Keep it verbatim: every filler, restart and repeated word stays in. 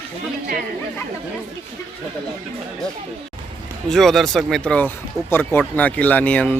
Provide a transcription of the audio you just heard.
જો દર્શક મિત્રો, ઉપરકોટના કિલ્લાની અંદર.